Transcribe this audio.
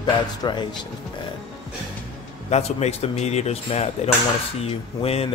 Bad striations, man. That's what makes the Meateaters mad. They don't want to see you win.